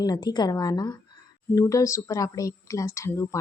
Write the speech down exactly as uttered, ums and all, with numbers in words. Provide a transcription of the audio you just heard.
નથી કરવાના. નૂડલ્સ ઉપર આપણે એક ગ્લાસ ઠંડુ પાણી.